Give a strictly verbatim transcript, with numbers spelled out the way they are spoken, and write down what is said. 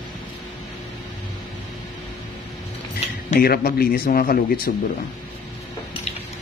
Mahirap maglinis mga kalugit, sobra.